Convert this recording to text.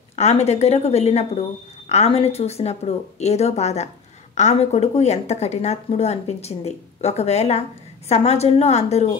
ఆమె దగ్గరకు వెళ్ళినప్పుడు, ఆమెను చూసినప్పుడు ఏదో బాధ. ఆమె కొడుకు ఎంత కఠినాత్ముడు అనిపించింది. ఒకవేళ సమాజంలో అందరూ